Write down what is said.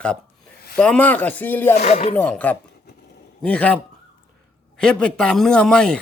ครับ ต่อมาก็สี่เหลี่ยมครับพี่น้องครับ นี่ครับ เฮ็ดไปตามเนื้อไม้